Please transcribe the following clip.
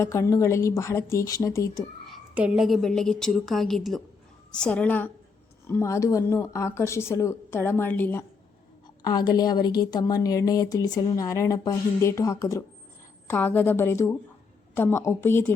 ಕಣ್ಣುಗಳಲ್ಲಿ ಬಹಳ ತೀಕ್ಷ್ಣತೆಯಿತ್ತು. ತೆಳ್ಳಗೆ ಬೆಳ್ಳಗೆ ಚುರುಕಾಗಿದ್ಲು. ಸರಳ ಮಾಧುವನ್ನು ಆಕರ್ಷಿಸಲು ತಡಮಾಡಲಿಲ್ಲ. ಆಗಲೇ ಅವರಿಗೆ ತಮ್ಮ ನಿರ್ಣಯ ತಿಳಿಸಲು ನಾರಾಯಣಪ್ಪ ಹಿಂದೇಟು ಹಾಕಿದ್ರು. ಕಾಗದ ಬರೆದು ತಮ್ಮ ಒಪ್ಪಿಗೆ.